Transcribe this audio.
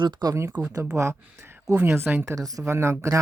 Użytkowników to była głównie zainteresowana gra.